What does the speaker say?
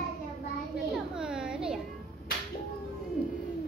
Sebelah mana ya?